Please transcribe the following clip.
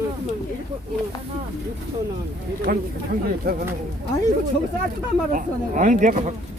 6,000원. 당신이 계산하고. 아이고, 저거 싸주다 말았어 내가. 아니, 내가.